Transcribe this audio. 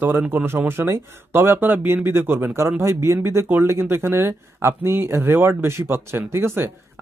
পারেন, কোনো সমস্যা নেই। তবে আপনারা বিএনবি দিয়ে করবেন, কারণ ভাই বিএনবি দিয়ে করলে কিন্তু এখানে আপনি রেওয়ার্ড বেশি পাচ্ছেন, ঠিক আছে।